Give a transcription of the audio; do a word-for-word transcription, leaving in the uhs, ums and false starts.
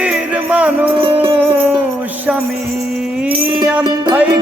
মানুষ আমি আন্ধাই।